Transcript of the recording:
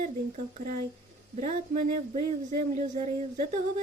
Серденька вкрай. Брат мене вбив, землю зарив, за того.